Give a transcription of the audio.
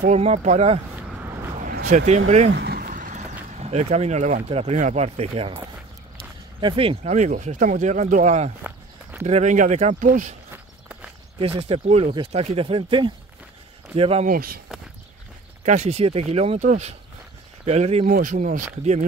Forma para septiembre el Camino Levante, la primera parte que hago. En fin, amigos, estamos llegando a Revenga de Campos, que es este pueblo que está aquí de frente. Llevamos casi 7 kilómetros, el ritmo es unos 10 minutos.